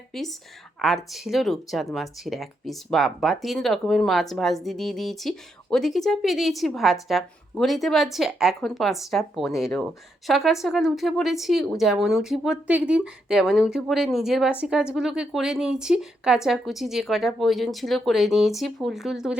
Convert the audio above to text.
Piece, আর ছিল রূপচাঁদ মাছের এক পিস। বাবা, তিন রকমের মাছ ভাজতে দিয়ে দিয়েছি। ওদিকে চাপিয়ে দিয়েছি ভাতটা। ঘড়িতে বাজছে এখন 5:15। সকাল সকাল উঠে পড়েছি, যেমন উঠি প্রত্যেক দিন তেমন উঠে পড়ে নিজের বাসি কাজগুলোকে করে নিয়েছি। কাচাকুচি যে কটা প্রয়োজন ছিল করে নিয়েছি, ফুল টুল তুলে।